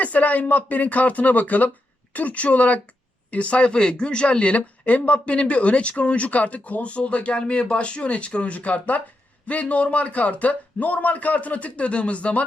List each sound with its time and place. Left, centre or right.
0.0 s speech: left